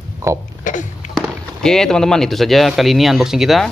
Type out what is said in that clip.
Kop. Oke teman-teman, itu saja kali ini unboxing kita.